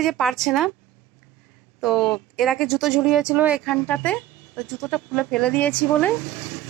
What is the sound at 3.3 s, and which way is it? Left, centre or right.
Speech, centre.